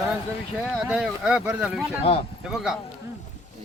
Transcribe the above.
विषय आता बरं झालं विषय. हे बघा.